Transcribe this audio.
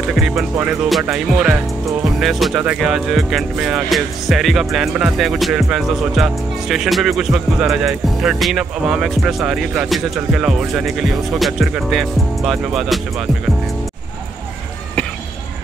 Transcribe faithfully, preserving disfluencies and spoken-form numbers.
तकरीबन पौने दो का टाइम हो रहा है, तो हमने सोचा था कि आज कैंट में आके सहरी का प्लान बनाते हैं कुछ रेल फैंस, तो सोचा स्टेशन पे भी कुछ वक्त गुजारा जाए। थर्टीन अब अवाम एक्सप्रेस आ रही है कराची से चल के लाहौर जाने के लिए, उसको कैप्चर करते हैं, बाद में बात आपसे बाद में करते हैं।